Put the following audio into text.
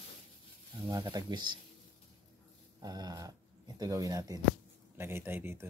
Mga katagwis, ito gawin natin. Lagay tayo dito.